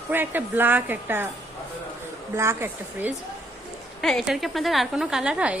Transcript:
পুরো একটা ব্ল্যাক একটা ফ্রিজ। হ্যাঁ, এটার কি আপনাদের আর কোনো কালার হয়?